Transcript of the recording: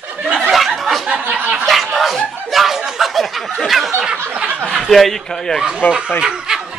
That noise! That noise! Noise! Yeah, you can't, yeah, well, thank you.